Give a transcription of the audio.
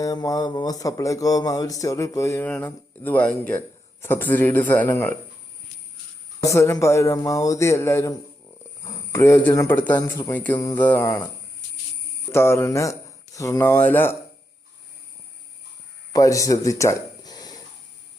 സപ്ലൈകോ മാവേലി സ്റ്റോറിൽ പോയി വേണം ഇത് വാങ്ങിക്കാൻ. സബ്സിഡിയുടെ സാധനങ്ങൾ അവസരം പരമാവധി എല്ലാവരും പ്രയോജനപ്പെടുത്താൻ ശ്രമിക്കുന്നതാണ്. 6-ന് സ്വർണ്ണവില പരിശോധിച്ചാൽ.